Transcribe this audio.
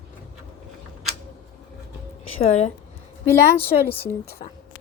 Şöyle. Bilen söylesin lütfen.